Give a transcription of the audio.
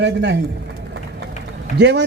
नाही. जेवण.